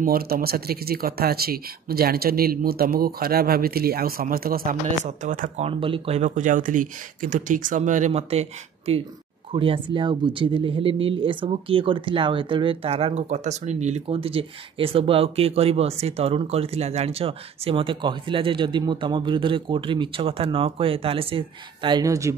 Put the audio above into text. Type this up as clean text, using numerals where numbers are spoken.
ମୋର ତମ ସାଥିରେ କିଛି କଥା ଅଛି। ମୁଁ ଜାଣିଛ ନୀଲ, ମୁଁ ତମକୁ ଖରାପ ଭାବିଥିଲି ଆଉ ସମସ୍ତଙ୍କ ସାମ୍ନାରେ ସତ କଥା କ'ଣ ବୋଲି କହିବାକୁ ଯାଉଥିଲି, କିନ୍ତୁ ଠିକ୍ ସମୟରେ ମୋତେ ଖୁଡ଼ି ଆସିଲେ ଆଉ ବୁଝେଇଦେଲେ। ହେଲେ ନୀଲ, ଏସବୁ କିଏ କରିଥିଲା? ଆଉ ଯେତେବେଳେ ତାରାଙ୍କ କଥା ଶୁଣି ନୀଲ କୁହନ୍ତି ଯେ ଏସବୁ ଆଉ କିଏ କରିବ, ସେ ତରୁଣ କରିଥିଲା। ଜାଣିଛ, ସେ ମୋତେ କହିଥିଲା ଯେ ଯଦି ମୁଁ ତମ ବିରୁଦ୍ଧରେ କୋର୍ଟରେ ମିଛ କଥା ନ କହେ, ତାହେଲେ ସେ ତାରିଣୀ।